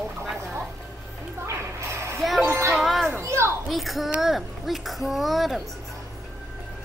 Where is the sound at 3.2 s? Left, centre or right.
Right.